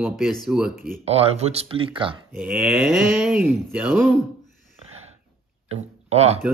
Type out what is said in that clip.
Uma pessoa aqui. Ó, eu vou te explicar. É, então. Ó. Então.